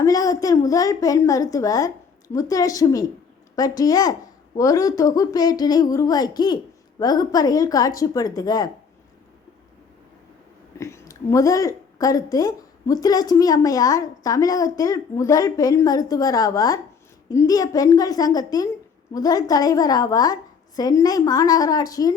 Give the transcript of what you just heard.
தமிழகத்தில் முதல் பெண் மருத்துவர் முத்துலட்சுமி பற்றிய ஒரு தொகுப்பேட்டினை உருவாக்கி வகுப்பறையில் காட்சிப்படுத்துக. முதல் கருத்து: முத்துலட்சுமி அம்மையார் தமிழகத்தில் முதல் பெண் மருத்துவர் ஆவார். இந்திய பெண்கள் சங்கத்தின் முதல் தலைவர் ஆவார். சென்னை மாநகராட்சியின்.